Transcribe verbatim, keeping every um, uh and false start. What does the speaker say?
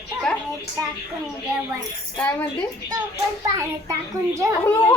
काय? पाणी टाकून जेवण. काय म्हणते? तू पण पाणी टाकून जेवण.